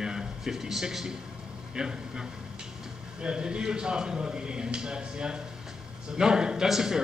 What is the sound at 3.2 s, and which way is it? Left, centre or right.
A man's voice, centre.